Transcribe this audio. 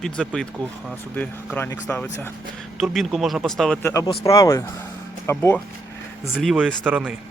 Під запитку, а сюди кранік ставиться. Турбінку можна поставити або з правої, або з лівої сторони.